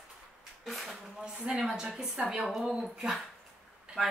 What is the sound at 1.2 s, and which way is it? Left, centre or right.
A woman's voice, centre.